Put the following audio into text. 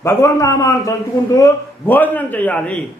భగవన్నామాన్ని తలుచుకుంటూ భోజనం చేయాలి.